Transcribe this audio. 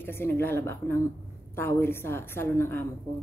Kasi naglalaba ako ng towel sa salon ng amo ko.